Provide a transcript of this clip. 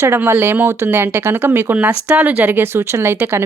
వల్ల ఏమవుతుంది అంటే కనుక మీకు నష్టాలు జరిగే సూచనలు అయితే.